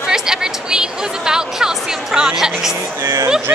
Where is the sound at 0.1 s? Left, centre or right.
Centre.